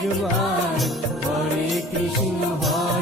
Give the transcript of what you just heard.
একবার, হরে কৃষ্ণ।